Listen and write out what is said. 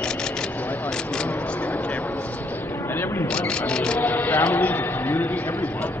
And everyone, I mean, the family, the community, everyone.